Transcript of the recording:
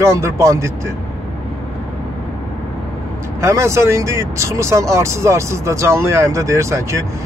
Qandır, banditdir. Həmən sən indi çıxmısan arsız-arsız da canlı yayımda deyirsən ki,